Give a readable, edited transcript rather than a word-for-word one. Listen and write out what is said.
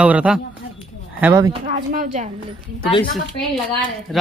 हो रहा था है भाभी? राजमा जान लेती। तो राजमा का पेड़ लगा रहे थे।